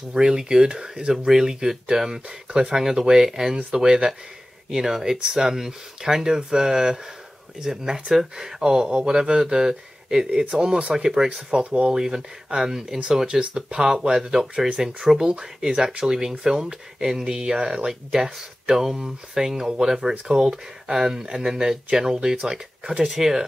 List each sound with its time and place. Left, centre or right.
0.1 s speech: centre
11.5 s speech: right
11.9 s speech: centre